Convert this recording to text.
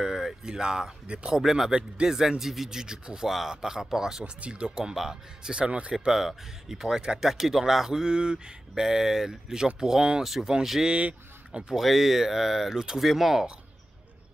Il a des problèmes avec des individus du pouvoir par rapport à son style de combat. C'est ça notre peur. Il pourrait être attaqué dans la rue, ben, les gens pourront se venger, on pourrait le trouver mort.